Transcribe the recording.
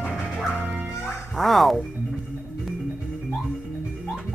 Ow.